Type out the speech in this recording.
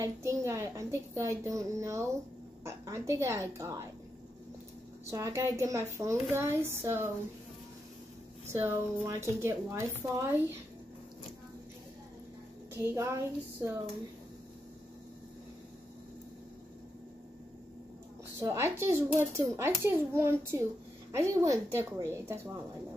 I think I don't know. I think I got. So I gotta get my phone, guys. So I can get Wi-Fi. Okay, guys. So I just want to decorate it. That's what I want to know.